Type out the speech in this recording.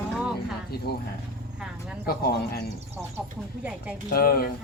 ค่ะ ที่โทรหา ค่ะงั้น ก็ของอัน ขอขอบคุณผู้ใหญ่ใจดี เออ ด้วยนะคะ